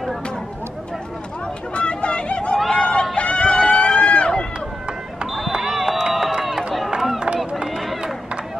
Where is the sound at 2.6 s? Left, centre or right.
Left.